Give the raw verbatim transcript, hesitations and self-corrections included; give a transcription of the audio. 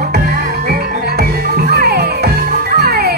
Oi, oi.